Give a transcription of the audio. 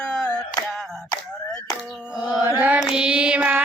રક્ષા કરજો. રવિવાર.